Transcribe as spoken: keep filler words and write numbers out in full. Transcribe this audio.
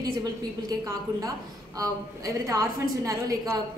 Disable పీపుల్కే కాకుండా ఆ, ఎవరైతే ఆర్ఫన్స్ ఉన్నారో లేక.